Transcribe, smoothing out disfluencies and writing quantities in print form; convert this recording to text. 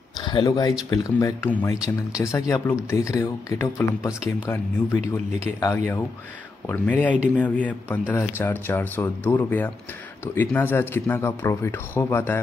Hello guys, welcome back to my channel. जैसा कि आप लोग देख रहे हो, gate of Olympus game का न्यू वीडियो लेके आ गया हूँ और मेरे आईडी में अभी है 15,402 रुपया। तो इतना से आज कितना का प्रॉफिट हो पाता है।